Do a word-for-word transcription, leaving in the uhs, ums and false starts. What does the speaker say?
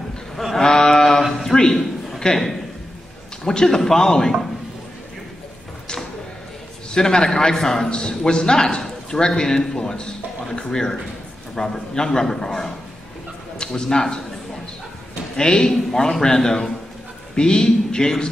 Uh, three. Okay. Which of the following cinematic icons was not directly an influence on the career of Robert, young Robert Pajaro? Was not an influence. A. Marlon Brando. B. James.